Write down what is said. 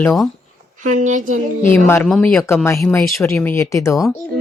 ఈ మర్మము యొక్క మహిమైశ్వర్యము ఎట్టిదో.